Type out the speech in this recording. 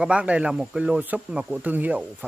Các bác, đây là một cái lô súp mà của thương hiệu.